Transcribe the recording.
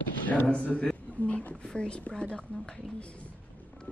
Yeah, that's the thing. Make first product ng Carice.